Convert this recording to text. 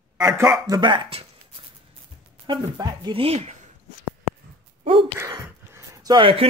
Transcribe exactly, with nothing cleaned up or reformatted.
I caught the bat. How did the bat get in? Ooh. Sorry, I couldn't.